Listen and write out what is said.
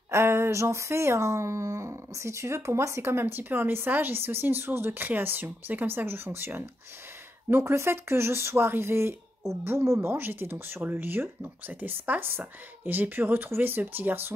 J'en fais un... Si tu veux, pour moi, c'est comme un petit peu un message et c'est aussi une source de création. C'est comme ça que je fonctionne. Donc le fait que je sois arrivée au bon moment, j'étais donc sur le lieu, donc cet espace, et j'ai pu retrouver ce petit garçon.